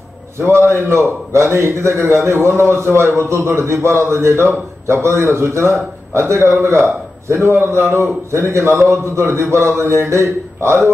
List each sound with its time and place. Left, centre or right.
0.4 s a man's voice: right